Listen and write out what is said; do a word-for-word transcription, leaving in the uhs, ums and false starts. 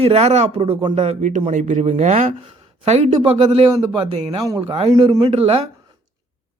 ரேரா அப்ரூவ்டு கொண்ட வீட்டு மனை பிரிவுங்க. சைட்டு பக்கத்துலேயே வந்து பார்த்தீங்கன்னா உங்களுக்கு ஐநூறு மீட்டரில்.